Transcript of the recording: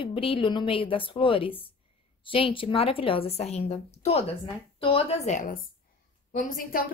Brilho no meio das flores. Gente, maravilhosa essa renda. Todas, né? Todas elas. Vamos então.